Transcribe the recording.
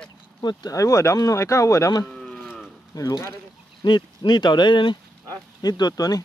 ไอ้วัวดำเนาะไอ้ก้าววัวดำมัน ไม่รู้ นี่เต่าได้เลยนี่ นี่ตัวนี้